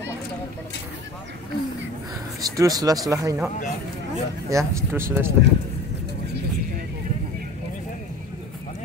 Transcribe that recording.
Stool sila sila hai no. Ya, stool sila sila.